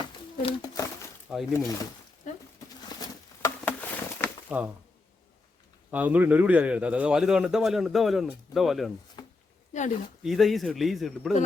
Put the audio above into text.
ആ, ഇനി മുന്നിൽ. ആ ആ, ഒന്നുകൂടി ഉണ്ട്, ഒരു കൂടി. അതാ വാല് കാണും, ഇതാ വാല് കാണും, ഇതാ വാല് കാണും, ഇതാ വാല് കാണും. ഞാൻ കണ്ടില്ല. ഇതാ ഈ സൈഡിൽ, ഈ സൈഡിൽ ഇവിടെ.